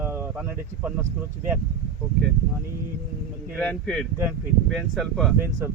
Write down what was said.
रानड्याची 50 किलोची बॅग आणि grand feed. Grand feed. बेन sulpha. Pencil.